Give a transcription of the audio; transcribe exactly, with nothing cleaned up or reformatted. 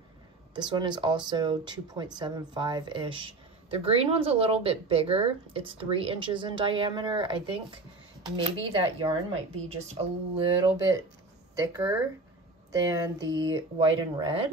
This one is also two point seven five-ish. The green one's a little bit bigger. It's three inches in diameter. I think maybe that yarn might be just a little bit thicker than the white and red.